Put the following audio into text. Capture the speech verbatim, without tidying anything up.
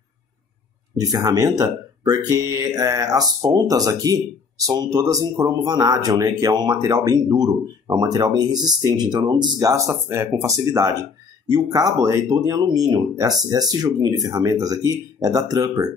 de ferramenta, porque é, as pontas aqui são todas em cromo vanadium, né, que é um material bem duro, é um material bem resistente, então não desgasta é, com facilidade. E o cabo é todo em alumínio. Esse, esse joguinho de ferramentas aqui é da Truper.